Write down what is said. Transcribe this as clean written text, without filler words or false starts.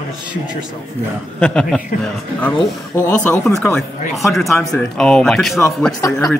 Just shoot yourself. Yeah. Yeah. Also, I opened this card like 100 times today. Oh my! I pitched it off Witch like every